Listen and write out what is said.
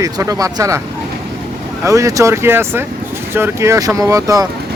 ছোট বাচ্চারা। আর ওই যে চরকি আছে, চরকিও সম্ভবত।